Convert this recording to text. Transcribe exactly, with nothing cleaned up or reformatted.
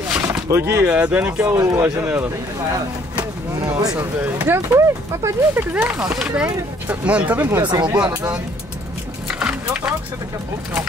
Ô Gui, a Dani quer o, a janela. Nossa, velho. Já fui. Mas pode ir se quiser, não. Tudo bem. Mano, tá vendo como eles estão roubando, Dani? Eu troco você daqui a pouco, não.